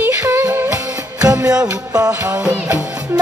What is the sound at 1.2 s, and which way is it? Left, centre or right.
Music, right.